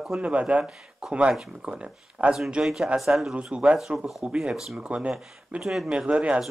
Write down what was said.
کل بدن کمک می‌کنه. از اونجایی که عسل رطوبت رو به خوبی حفظ می‌کنه، می‌تونید مقداری از